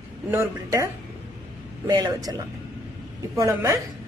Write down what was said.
இன்னொரு பிரெட்டை மேலே வச்சிடலாம். இப்போ நம்ம